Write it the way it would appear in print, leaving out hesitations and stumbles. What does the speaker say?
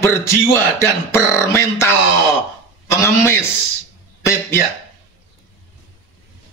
Berjiwa dan bermental pengemis, Beb ya.